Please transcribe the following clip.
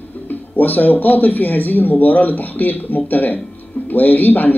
وسيقاتل في هذه المباراة لتحقيق مبتغاه. ويغيب عن.